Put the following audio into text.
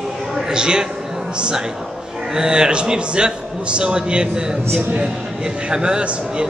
الأجيال الصاعدة. عجبني بزاف المستوى ديال الحماس وديال.